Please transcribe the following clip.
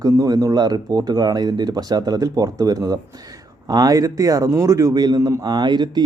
എന്നുള്ള റിപ്പോർട്ടുകളാണ് ഇതിന്റെ ഒരു പശ്ചാത്തലത്തിൽ പുറത്തു വരുന്നത്. 1600 രൂപയിൽ നിന്നും 1000.